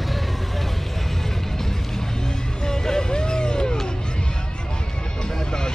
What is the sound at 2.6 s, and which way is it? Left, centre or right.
Music, centre.